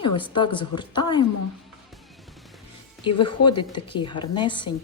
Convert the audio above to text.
І ось так згортаємо. І виходить такий гарнесенький.